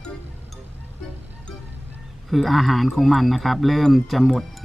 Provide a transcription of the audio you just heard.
คืออาหารของมันนะครับ เริ่มจะหมด